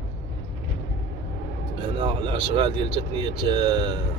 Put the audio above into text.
هنا الأشغال ديال تثنية.